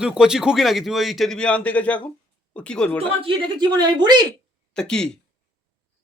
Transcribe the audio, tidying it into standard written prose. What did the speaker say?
তুমি কচি খুকি নাকি? তুমি ওই টেডি বিয়ার আনতে গেছো এখন? ও কি করবো ওটা? তোমার কি দেখে কি মনে হয় আমি বুড়ি? তা কি?